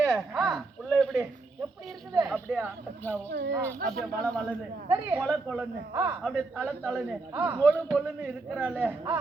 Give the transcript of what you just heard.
புள்ள எப்படி எப்படி இருக்குது? அப்படியே அழகாவும், அப்படியே வள வளன்னு, கொல கொலன்னு, அப்படியே தலை தலைன்னு, மொழு மொழுன்னு இருக்கிறாளே.